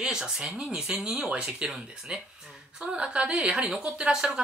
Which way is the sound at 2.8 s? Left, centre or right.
Centre.